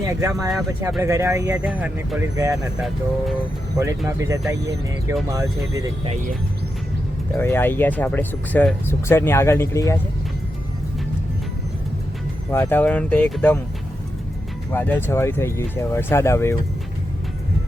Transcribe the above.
Exam આવ્યા પછી આપણે ઘરે આવી ગયા હતા અને કોલેજ ગયા નહોતા, તો કોલેજમાં બી જતા આવીએ ને કેવો માહોલ છે એ બી દેખતા આવીએ. તો એ આવી ગયા છે આપણે સુખસરની આગળ નીકળી ગયા છે. વાતાવરણ તો એકદમ વાદળ છવાયું થઈ ગયું છે, વરસાદ આવે એવું.